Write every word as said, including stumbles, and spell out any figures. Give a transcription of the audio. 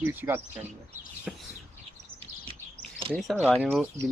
Bir ışık at kendine. Neyse abi, hani bu.